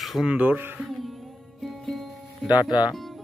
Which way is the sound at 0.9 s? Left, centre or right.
Centre.